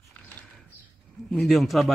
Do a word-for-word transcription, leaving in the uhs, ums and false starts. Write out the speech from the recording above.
Me deu um trabalho.